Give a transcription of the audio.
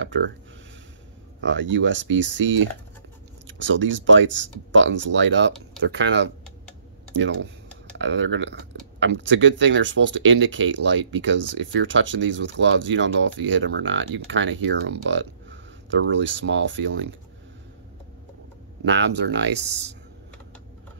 Adapter. USB-C. So these buttons light up. They're kind of, you know, they're gonna. It's a good thing they're supposed to indicate light, because if you're touching these with gloves, you don't know if you hit them or not. You can kind of hear them, but they're really small feeling. Knobs are nice.